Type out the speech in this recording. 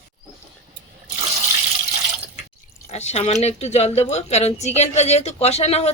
আর সামান্য একটু জল দেবো, কারণ চিকেনটা যেহেতু কষানো।